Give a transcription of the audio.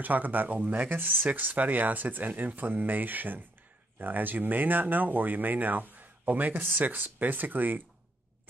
Talk about omega-6 fatty acids and inflammation. Now, as you may not know, or you may know, omega-6 basically